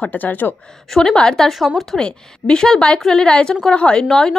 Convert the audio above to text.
ভট্টাচার্য। শনিবার তার সমর্থনে বিশাল বাইক র্যালির আয়োজন করা হয় ৯।